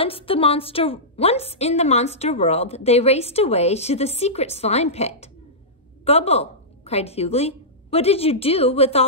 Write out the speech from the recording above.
Once in the monster world, they raced away to the secret slime pit. "Gubble," cried Hughley, "what did you do with all